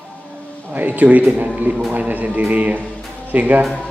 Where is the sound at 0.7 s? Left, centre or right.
Right.